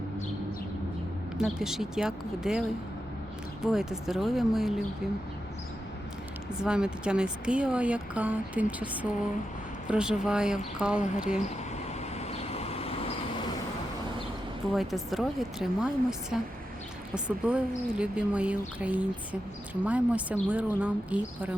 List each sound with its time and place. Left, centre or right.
1.4 s speech: centre
6.6 s speech: centre
12.1 s vehicle: left
14.7 s speech: centre